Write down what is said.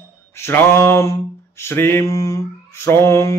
श्रां श्रीं श्रौं।